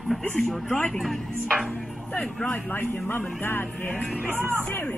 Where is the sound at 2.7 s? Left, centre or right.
Left.